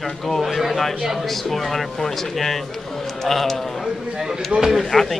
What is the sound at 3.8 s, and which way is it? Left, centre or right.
Speech, centre.